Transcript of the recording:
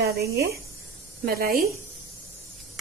डालेंगे मलाई।